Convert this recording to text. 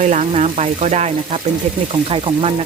ล้างน้ำไปก็ได้นะคะ เป็นเทคนิคของใครของมันนะ